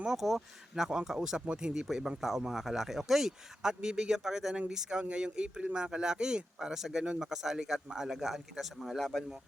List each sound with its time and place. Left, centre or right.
0.0 s speech: centre
9.0 s speech: centre